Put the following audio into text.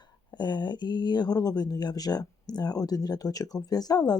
І горловину я вже один рядочок обв'язала.